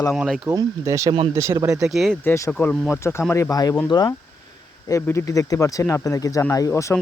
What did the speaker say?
আসসালামু আলাইকুম। দেশ এবং দেশের বাইরে থেকে যে সকল মৎস্য খামারি ভাই বন্ধুরা এই ভিডিওটি দেখতে পাচ্ছেন, আপনাদেরকে জানাই অসংখ্য।